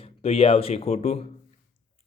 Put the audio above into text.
તો એ આવશે ખોટું.